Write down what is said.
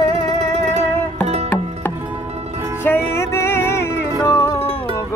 সেই দিন।